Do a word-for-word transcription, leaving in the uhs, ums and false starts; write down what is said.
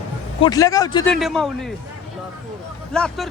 कुठल्या गावची दिंडी माऊली? लातूर.